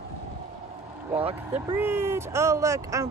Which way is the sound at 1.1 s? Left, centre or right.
Centre.